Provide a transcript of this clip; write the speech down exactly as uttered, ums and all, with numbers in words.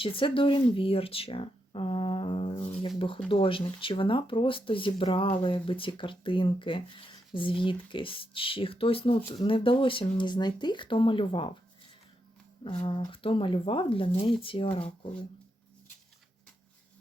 Чи це Дорін Вірче, якби художник, чи вона просто зібрала якби ці картинки звідкись, чи хтось, ну, не вдалося мені знайти, хто малював. Хто малював для неї ці оракули.